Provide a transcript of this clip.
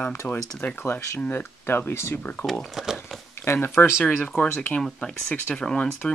toys to their collection. That'll be super cool. And the first series, of course, it came with like 6 different ones, 3